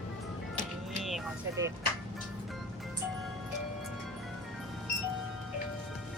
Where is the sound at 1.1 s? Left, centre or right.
Centre.